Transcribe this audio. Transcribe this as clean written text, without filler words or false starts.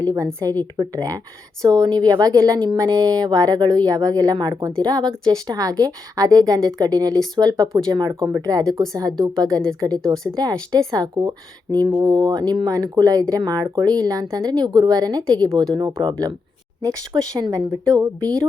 ಒಂದು ಸೈಡ್ ಇಟ್ಬಿಟ್ರೆ, ಸೊ ನೀವು ಯಾವಾಗೆಲ್ಲ ನಿಮ್ಮನೆ ವಾರಗಳು ಯಾವಾಗೆಲ್ಲ ಮಾಡ್ಕೊತೀರೋ ಆವಾಗ ಜಸ್ಟ್ ಹಾಗೆ ಅದೇ ಗಂಧದ ಕಡ್ಡಿನಲ್ಲಿ ಸ್ವಲ್ಪ ಪೂಜೆ ಮಾಡ್ಕೊಂಬಿಟ್ರೆ, ಅದಕ್ಕೂ ಸಹ ಧೂಪ ಗಂಧದ ಕಡ್ಡಿ ತೋರಿಸಿದ್ರೆ ಅಷ್ಟೇ ಸಾಕು. ನೀವು ನಿಮ್ಮ ಅನುಕೂಲ ಇದ್ದರೆ ಮಾಡ್ಕೊಳ್ಳಿ, ಇಲ್ಲ ಅಂತಂದರೆ ನೀವು ಗುರುವಾರನೇ ತೆಗಿಬೋದು, no problem. Next question ಬಂದುಬಿಟ್ಟು, ಬೀರು.